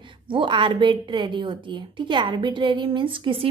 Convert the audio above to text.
वो आर्बिट्रेरी होती है, ठीक है। आर्बिट्रेरी मीन्स किसी